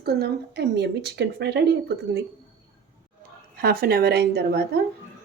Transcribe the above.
కుందాం. Yummy yummy chicken fry ready అయిపోతుంది. Half an hour అయిన తర్వాత.